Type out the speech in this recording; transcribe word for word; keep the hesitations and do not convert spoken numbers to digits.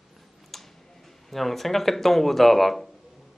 그냥 생각했던 것보다 막.